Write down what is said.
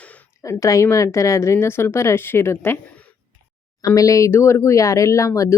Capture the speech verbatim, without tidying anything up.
Try ಮಾಡ್ತಾರೆ, ಅದರಿಂದ ಸ್ವಲ್ಪ ರಶ್ ಇರುತ್ತೆ. ಆಮೇಲೆ ಇದುವರೆಗೂ ಯಾರೆಲ್ಲ ಮಧು.